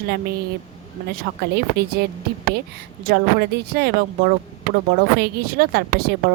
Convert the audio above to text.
আমি মানে সকালেই ফ্রিজের ডিপে জল ভরে দিয়েছিলাম এবং বরফ, পুরো বরফ হয়ে গিয়েছিলো। তারপর সেই বরফ।